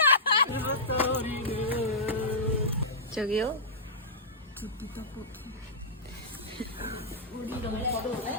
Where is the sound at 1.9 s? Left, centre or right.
Centre.